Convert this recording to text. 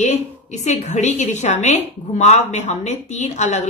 इसे घड़ी की दिशा में घुमाव में हमने तीन अलग।